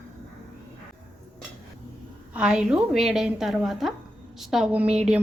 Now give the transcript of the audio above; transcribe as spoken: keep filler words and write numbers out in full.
Oil వేడైన తర్వాత stove medium.